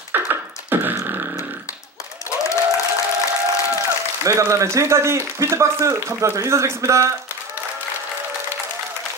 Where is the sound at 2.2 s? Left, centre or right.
Left.